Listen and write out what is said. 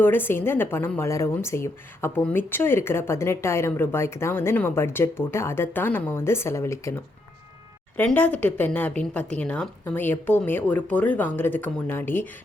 சேர்ந்து அந்த பணம் வளரவும் செய்யும். அப்போது மிச்சம் இருக்கிற 18,000 ரூபாய்க்கு தான் வந்து நம்ம பட்ஜெட் போட்டு அதைத்தான் நம்ம வந்து செலவழிக்கணும். ரெண்டாவது டிப் என்ன அப்படின்னு பார்த்தீங்கன்னா, நம்ம எப்போவுமே ஒரு பொருள் வாங்குறதுக்கு முன்னாடி